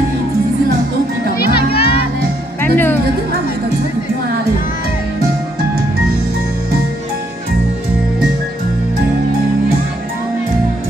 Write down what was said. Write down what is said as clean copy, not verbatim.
แป๊บนึง